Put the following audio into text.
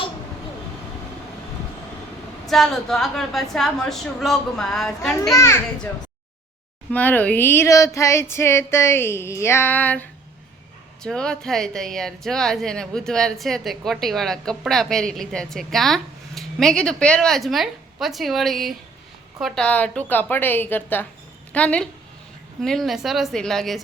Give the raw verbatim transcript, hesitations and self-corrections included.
ચાલો તો આગળ પાછા મળશું વ્લોગમાં, કન્ટિન્યુ રહેજો. મારો હીરો થાય છે તૈયાર. જો થાય તૈયાર. જો આજે ને બુધવાર છે તે કોટીવાળા કપડાં પહેરી લીધા છે. કાં મેં કીધું પહેરવા જ મળ, પછી વળી ખોટા ટૂંકા પડે એ કરતા. કાં નીલ? નીલને સરસ લાગે છે.